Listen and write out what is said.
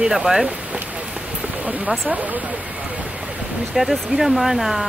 Tee dabei und ein Wasser. Und ich werde jetzt wieder mal nach